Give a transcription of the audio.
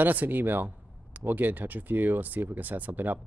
Send us an email. We'll get in touch with you and see if we can set something up.